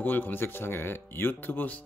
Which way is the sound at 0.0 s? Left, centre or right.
Left.